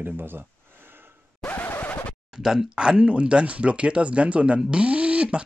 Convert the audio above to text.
Mit dem Wasser. Dann an und dann blockiert das Ganze und dann macht.